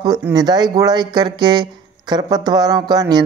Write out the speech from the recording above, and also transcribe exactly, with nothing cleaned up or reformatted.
निदाई गुड़ाई करके खरपतवारों का नियंत्रण।